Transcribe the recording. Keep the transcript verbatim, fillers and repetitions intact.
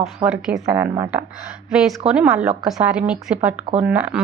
వరకు వేసాను అనమాట. వేసుకొని మళ్ళీ ఒక్కసారి మిక్సీ పట్టుకున్న.